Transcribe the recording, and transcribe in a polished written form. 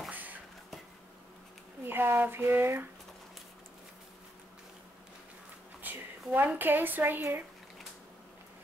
We have here one case right here.